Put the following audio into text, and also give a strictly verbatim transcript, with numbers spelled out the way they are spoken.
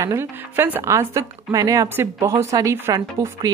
Channel. Friends, आज तक मैंने आपसे बहुत सारी front puff create.